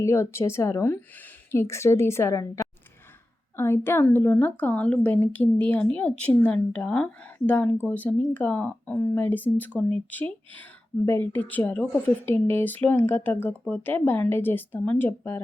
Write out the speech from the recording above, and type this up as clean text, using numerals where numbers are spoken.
వెళ్ళి వచ్చేసారు. ఎక్స్రే తీసారంట. అయితే అందులోన కాలు బెనికింది అని వచ్చిందంట. దానికోసం ఇంకా మెడిసిన్స్ కొన్ని ఇచ్చి బెల్ట్ ఇచ్చారు. ఒక 15 డేస్లో ఇంకా తగ్గకపోతే బ్యాండేజ్ వేస్తామని చెప్పారు.